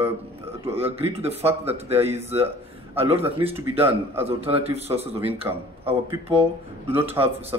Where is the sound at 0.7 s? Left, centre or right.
Right.